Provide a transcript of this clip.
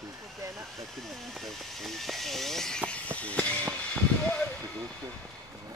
The second best place to go to.